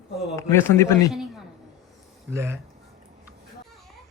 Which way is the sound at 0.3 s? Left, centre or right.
Centre.